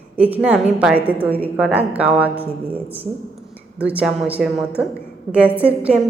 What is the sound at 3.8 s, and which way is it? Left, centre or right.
A woman's voice, centre.